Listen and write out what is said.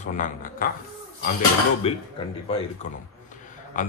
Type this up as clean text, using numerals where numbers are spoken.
சொன்னாங்கனாக்கா அந்த yellow bill கண்டிப்பாக இருக்கணும். அந்த